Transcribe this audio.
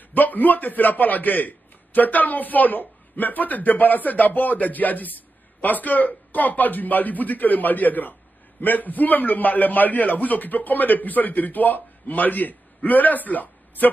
Donc, nous, on ne te fera pas la guerre. Tu es tellement fort, non? Mais il faut te débarrasser d'abord des djihadistes. Parce que quand on parle du Mali, vous dites que le Mali est grand. Mais vous-même, les Maliens, là, vous occupez combien de pourcents du territoire malien? Le reste, là, c'est